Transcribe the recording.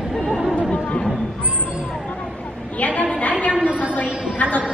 嫌がるダイアンの誘い、家族。